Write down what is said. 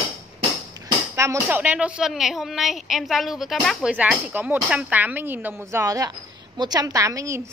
Và một chậu Dendro Xuân ngày hôm nay em giao lưu với các bác với giá chỉ có 180.000 đồng một giò thôi ạ. 180.000.